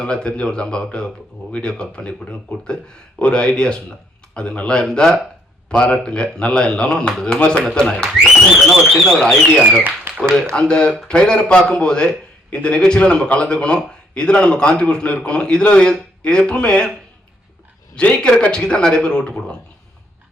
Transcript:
நல்லா தெரிஞ்ச ஒரு தம்பாவிட்ட வீடியோ கால் பண்ணி கொடுத்து ஒரு ஐடியா சொன்னேன். அது நல்லா இருந்தால் பாராட்டுங்க, நல்லா இல்லைனாலும் அந்த விமர்சனத்தை நான் எடுத்துக்கிறேன். ஏன்னா ஒரு சின்ன ஒரு ஐடியா, அந்த ட்ரெய்லரை பார்க்கும்போது இந்த நிகழ்ச்சியில் நம்ம கலந்துக்கணும், இதில் நம்ம கான்ட்ரிபியூஷன் இருக்கணும். இதில் எப்பவுமே ஜெயிக்கிற கட்சிக்கு தான் நிறைய பேர் ஓட்டு போடுவாங்க.